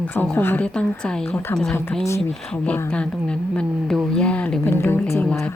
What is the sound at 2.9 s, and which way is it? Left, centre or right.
A woman's voice, centre.